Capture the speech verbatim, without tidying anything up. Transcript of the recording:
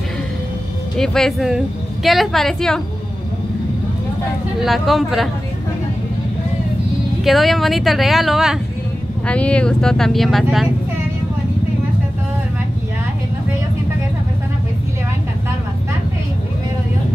Y pues, ¿qué les pareció la compra? Quedó bien bonito el regalo, va. A mí me gustó también bastante. Se ve bien bonito y más que todo el maquillaje. No sé, yo siento que a esa persona pues sí le va a encantar bastante y primero Dios.